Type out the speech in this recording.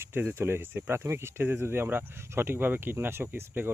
স্টেজে চলে এসেছে। প্রাথমিক স্টেজে যদি আমরা সঠিকভাবে কীটনাশক স্প্রে।